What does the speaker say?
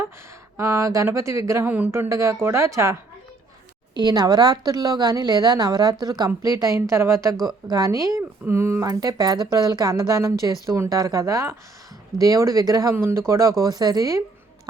గణపతి విగ్రహం ఉంటుండగా కూడా ఈ నవరాత్రుల్లో కానీ లేదా నవరాత్రులు కంప్లీట్ అయిన తర్వాత కానీ అంటే పేద ప్రజలకు అన్నదానం చేస్తూ ఉంటారు కదా. దేవుడి విగ్రహం ముందు కూడా ఒక్కోసారి.